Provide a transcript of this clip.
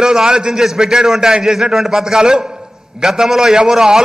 ఈరోజు ఆలోచన చేసి పెట్టాడు అంటే ఆయన చేసినటువంటి పథకాలు గతంలో ఎవరు.